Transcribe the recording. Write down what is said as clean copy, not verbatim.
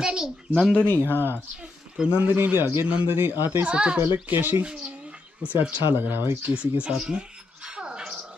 नंदनी, हाँ तो नंदनी भी आ गई। नंदनी आते ही सबसे पहले केशी, उसे अच्छा लग रहा है भाई केसी के साथ में।